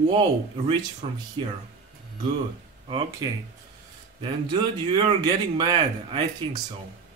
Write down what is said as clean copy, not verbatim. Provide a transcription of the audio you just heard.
Whoa, reach from here. Good. Okay. Then, dude, you're getting mad. I think so.